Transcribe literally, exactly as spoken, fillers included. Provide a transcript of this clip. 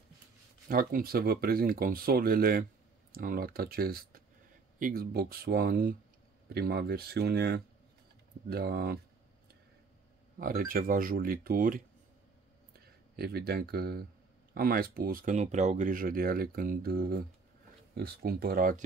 Acum să vă prezint consolele. Am luat acest Xbox One, prima versiune, dar are ceva julituri. Evident că am mai spus că nu prea au grijă de ele când îs cumpărate.